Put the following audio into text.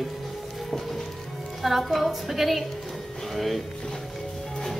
Tā lākou spaghetti. ʻAe.